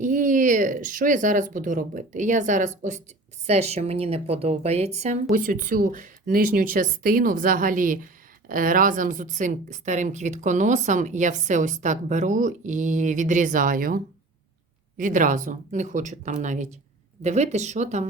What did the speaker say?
І що я зараз буду робити? Я зараз ось все, що мені не подобається, ось оцю нижню частину взагалі разом з цим старим квітконосом я все ось так беру і відрізаю відразу. Не хочу там навіть дивитись, що там.